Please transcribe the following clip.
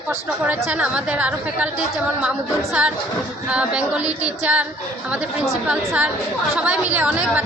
কষ্ট করেছেন। আমাদের আরও ফ্যাকাল্টি যেমন মাহমুদুল sir, Bengali teacher, আমাদের প্রিন্সিপাল স্যার, সবাই মিলে অনেক।